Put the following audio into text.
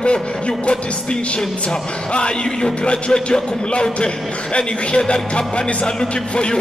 You got distinctions. You graduate your cum laude, and you hear that companies are looking for you.